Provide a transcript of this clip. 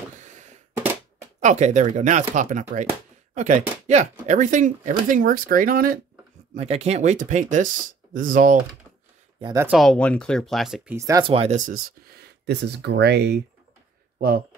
Okay, there we go. Now it's popping up right. Okay, yeah, everything works great on it. Like, I can't wait to paint this. This is all, yeah, that's all one clear plastic piece. That's why this is gray. Well,